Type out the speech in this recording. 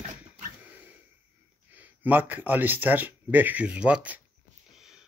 Mac Allister 500 watt.